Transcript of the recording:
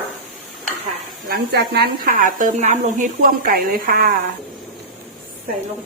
ค่ะ หลังจากนั้นค่ะ เติมน้ำลงให้ท่วมไก่เลยค่ะ ใส่ลง